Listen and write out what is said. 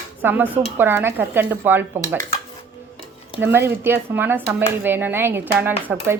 செம்ம சூப்பரான கற்கண்டு பால் பொங்கல். இந்த மாதிரி வித்தியாசமான சமையல் வேணும்னா எங்கள் சேனல் சப்ஸ்கிரைப்.